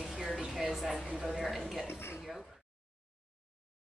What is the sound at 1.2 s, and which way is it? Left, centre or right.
Speech, centre.